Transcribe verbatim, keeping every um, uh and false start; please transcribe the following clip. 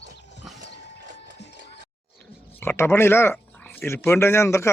കട്ടപ്പണിയില്ല. ഇരിപ്പ് കണ്ടു കഴിഞ്ഞാൽ എന്തൊക്കെ.